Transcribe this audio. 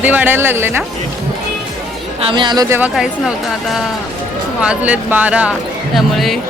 वाढायला लागले ना. आम्ही आलो तेव्हा काहीच नव्हतं. आता वाजलेत 12, त्यामुळे.